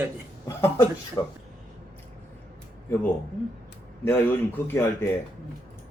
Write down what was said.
아, 참. 여보, 내가 요즘 걷기 할 때.